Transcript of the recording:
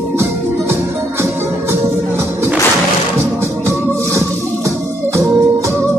(no speech)